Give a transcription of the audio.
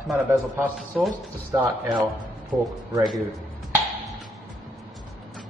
Tomato basil pasta sauce to start our pork ragu.